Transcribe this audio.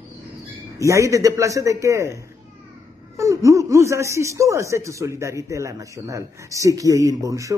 Il y a eu des déplacés de guerre. Nous assistons à cette solidarité-là nationale, ce qui est une bonne chose.